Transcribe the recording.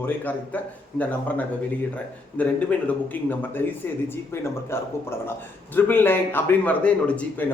ஒரே காரியத்தை இந்த நம்பரை நான் இப்போ வெளியிடுறேன். இந்த ரெண்டுமே என்னோட புக்கிங் நம்பர். தயவுசெய்து ஜிபே நம்பருக்கு யாரும் கூப்பிட வேணாம். 999 அப்படின்னு வரதே என்னோட ஜிபே.